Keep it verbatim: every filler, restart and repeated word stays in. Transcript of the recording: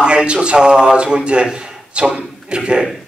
쫓아가지고 이제 좀 이렇게.